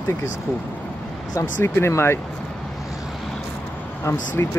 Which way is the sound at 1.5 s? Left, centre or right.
Left.